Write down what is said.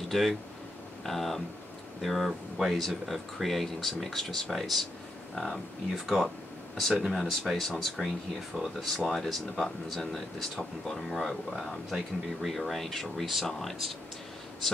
To do. There are ways of creating some extra space. You've got a certain amount of space on screen here for the sliders and the buttons and this top and bottom row. They can be rearranged or resized. So